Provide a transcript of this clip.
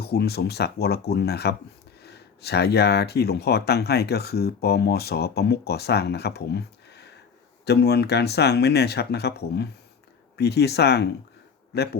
คุณสมศักดิ์วรกุลนะครับ ฉายาที่หลวงพ่อตั้งให้ก็คือปมสประมุขก่อสร้างนะครับผม จำนวนการสร้างไม่แน่ชัดนะครับผม ปีที่สร้าง และปลูก